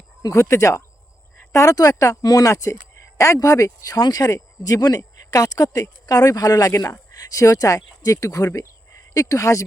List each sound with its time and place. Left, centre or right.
0.2 s speech: left
1.4 s a sound: left
1.7 s speech: left